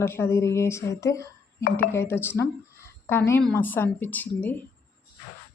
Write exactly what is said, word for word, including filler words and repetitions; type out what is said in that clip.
అట్లా తిరిగేసి అయితే ఇంటికి అయితే వచ్చినాం. కానీ మస్తు అనిపించింది.